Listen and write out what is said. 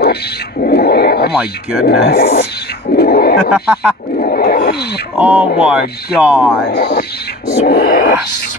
Oh my goodness. Oh my gosh.